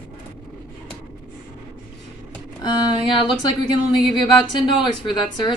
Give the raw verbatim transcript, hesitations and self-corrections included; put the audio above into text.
Uh, yeah, it looks like we can only give you about ten dollars for that, sir.